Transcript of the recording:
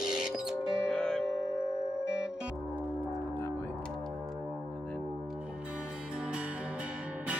There we go. That way, and then bonk.